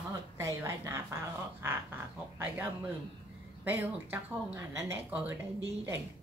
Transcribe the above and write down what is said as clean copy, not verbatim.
ฮอใจไว้หน้าฟ้าฮอขาขาของพญาเมือง ไปห้องจักห้องงานอันไหนก็ได้ดีได้